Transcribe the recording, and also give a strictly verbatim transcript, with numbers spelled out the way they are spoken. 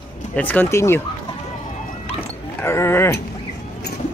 Let's continue. Arr.